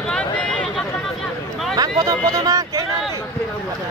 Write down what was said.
ମାଙ୍ଗ ପଦମ, ପଦମ ମାଙ୍ଗ, କେହି ନାହାନ୍ତି।